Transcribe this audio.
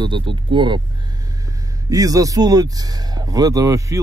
Этот вот короб. И засунуть в этого.